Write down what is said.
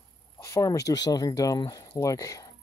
Farmers do something dumb, like